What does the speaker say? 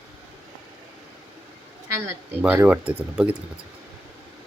छान वाटतंय. भारी वाटते तुला, बघितलं का ते?